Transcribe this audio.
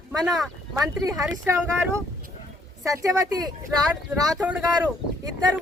మన మంత్రి హరీష్ రావు గారు, సత్యవతి రాథోడ్ గారు ఇద్దరు.